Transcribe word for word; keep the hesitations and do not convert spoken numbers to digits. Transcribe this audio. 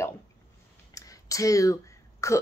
To cook.